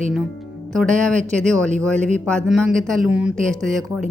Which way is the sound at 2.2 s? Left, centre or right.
Centre.